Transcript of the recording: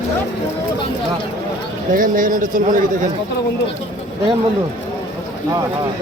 দেখেন দেখেন, এটা চলবে নাকি দেখেন। দেখেন বন্ধু।